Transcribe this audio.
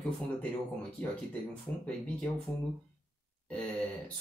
Que o fundo anterior, como aqui, ó, aqui teve um fundo, aí bem que é o fundo.